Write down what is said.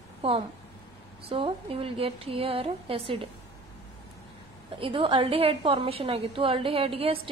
Form. So you will get here acid. ಇದು aldehyde formation ಆಗಿತ್ತು. ಅಲ್ಡಿಹೈಡ್ಗೆ.